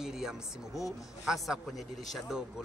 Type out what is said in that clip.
Ya msimu huu hasa kwenye dirisha dogo.